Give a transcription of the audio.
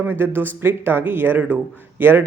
ಇದ್ದದ್ದು ಸ್ಪ್ಲಿಟ್ ಆಗಿ ಎರಡು ಎರಡು.